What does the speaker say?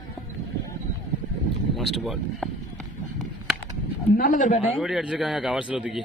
Last ball. நல்லது batting. மறுபடியும் அடிச்சிருக்காங்க கவர்ஸ்ல தூக்கி.